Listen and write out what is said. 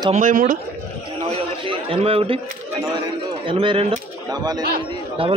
93 81 82 88.